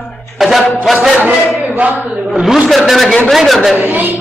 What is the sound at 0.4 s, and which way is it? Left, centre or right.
Music, centre.